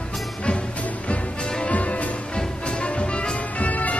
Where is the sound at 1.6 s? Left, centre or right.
Left.